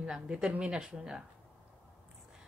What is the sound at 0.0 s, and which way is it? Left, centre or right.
A woman's voice, centre.